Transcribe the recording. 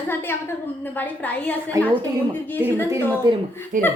আমাদের বাড়ি প্রায়ই আসেন। আজকে মন্দির গিয়েছিলেন তো। തിരുമ.